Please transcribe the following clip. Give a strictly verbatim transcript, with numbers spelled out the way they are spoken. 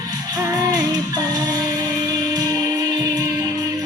หายไป